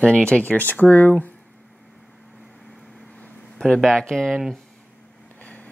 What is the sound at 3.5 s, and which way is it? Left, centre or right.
Speech, centre.